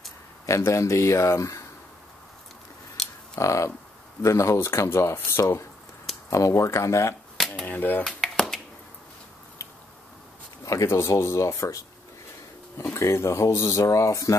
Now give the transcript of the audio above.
And then the hose comes off. So I'm gonna work on that, and I'll get those hoses off first. Okay, the hoses are off now.